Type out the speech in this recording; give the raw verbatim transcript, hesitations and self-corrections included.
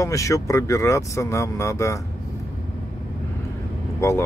Потом еще пробираться нам надо в Балашиху.